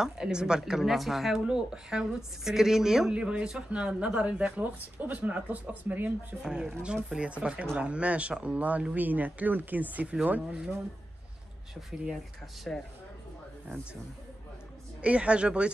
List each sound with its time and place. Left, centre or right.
0.0 s speech: centre
6.4 s speech: centre
12.7 s speech: centre
15.0 s speech: centre